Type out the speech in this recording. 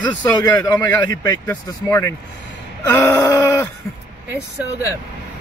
This is so good. Oh my god, he baked this this morning. It's so good.